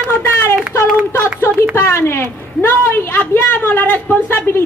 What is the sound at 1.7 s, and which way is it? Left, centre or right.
A woman's voice, left.